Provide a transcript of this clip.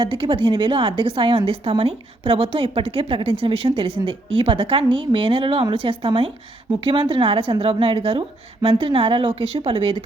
విద్యార్థికి 15,000 ఆర్థిక సాయం అందిస్తామని ప్రభుత్వం ఇప్పటికే ప్రకటించిన విషయం తెలిసిందే. ఈ పథకాన్ని మే నెలలో అమలు చేస్తామని ముఖ్యమంత్రి నారా చంద్రబాబు నాయుడు గారు, మంత్రి నారా లోకేష్ పలు వేదికల.